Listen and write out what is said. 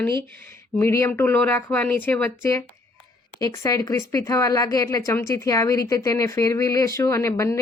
Medium two લો રાખવાની છે. વચ્ચે એક સાઈડ ક્રિસ્પી થવા લાગે એટલે ચમચીથી આવી રીતે તેને ફેરવી લેશું અને બંને.